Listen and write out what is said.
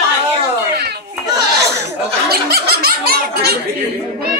Okay.